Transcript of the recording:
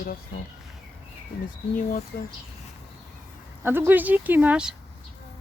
Rosną. Tu mi zgniło coś. A tu goździki masz.